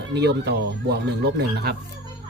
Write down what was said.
นิยมต่อบวก1ลบ1นะครับ